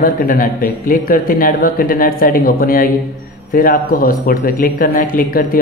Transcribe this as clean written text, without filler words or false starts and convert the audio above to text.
Network internet पे click करते network internet setting open हो जाएगी। फिर आपको हॉटस्पॉट पे क्लिक करना है। क्लिक करते।